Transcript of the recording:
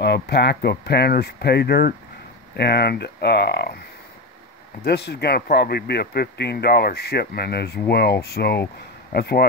A pack of Panner's Pay Dirt, and this is going to probably be a $15 shipment as well. So that's why.